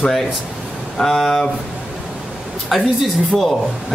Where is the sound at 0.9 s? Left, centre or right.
Centre.